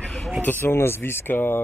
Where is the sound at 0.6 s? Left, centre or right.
Left.